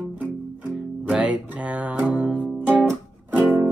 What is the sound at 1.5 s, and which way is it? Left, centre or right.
Music, centre.